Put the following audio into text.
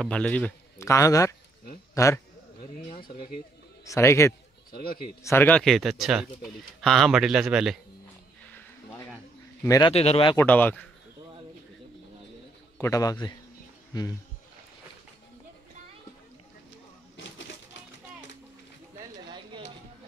भलेरी में कहाँ घर? घर घर ही यहाँ सरगा खेत। सराय खेत, सरगा खेत। सरगा खेत, अच्छा। हाँ हाँ, भटेला से पहले। मेरा तो इधर हुआ है कोटाबाग, कोटाबाग से।